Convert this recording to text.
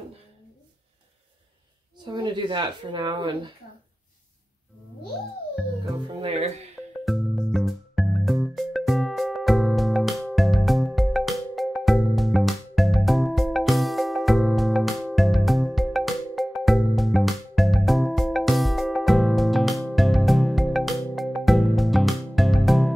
So I'm going to do that for now and go from there.